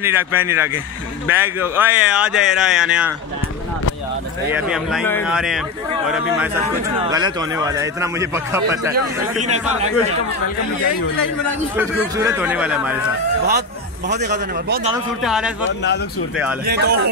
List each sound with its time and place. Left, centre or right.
0.0 s a man's voice: centre
4.5 s speech: centre
6.6 s a man's voice: centre
8.9 s a man's voice: centre
11.7 s speech: centre
13.5 s a man's voice: right
15.2 s speech: centre
16.6 s a man's voice: right